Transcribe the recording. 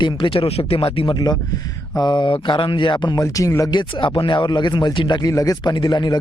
Temperature असू शकते मातीमधलं. कारण जे आपण मल्चिंग लगेच आपण यावर लगेच मल्चिंग टाकली, लगेच पाणी दिलं आणि लगेच.